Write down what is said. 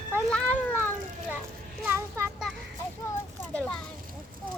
ওই লাল লাল লাল পাতা, সবুজ পাতা।